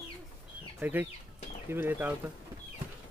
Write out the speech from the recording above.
खै खै तिमीले यता आऊ त।